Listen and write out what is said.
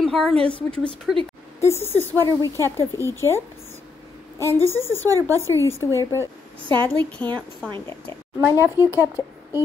Harness, which was pretty cool. This is the sweater we kept of Egypt's. And this is the sweater Buster used to wear, but sadly can't find it. My nephew kept